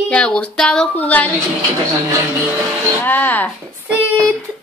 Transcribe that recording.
Le ha gustado jugar. Me tienes que perdonar a mí. Ah. Sit.